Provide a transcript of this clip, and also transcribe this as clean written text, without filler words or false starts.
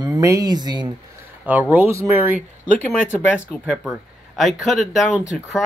Amazing rosemary. Look at my Tabasco pepper. I cut it down to.